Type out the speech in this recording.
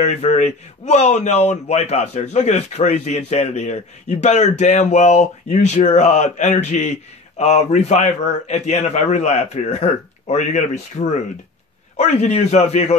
Very, very well-known Wipeout series. Look at this crazy insanity here. You better damn well use your energy reviver at the end of every lap here, or you're going to be screwed. Or you can use a vehicle.